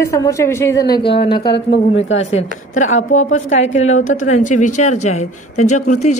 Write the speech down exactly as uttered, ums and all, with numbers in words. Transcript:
समोरच्या विषयी जर नकारात्मक भूमिका असेल तर आपोआपच काय केलेलं होतं, तर त्यांचे विचार जे आहेत, त्यांच्या कृती.